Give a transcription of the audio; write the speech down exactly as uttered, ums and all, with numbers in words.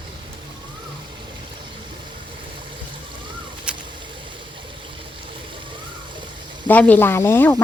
ได้เวลาแล้ว